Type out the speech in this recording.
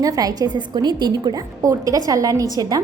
Fry చేసేసుకుని దీన్ని కూడా పూర్తిగా చల్లారనిచ్చేద్దాం.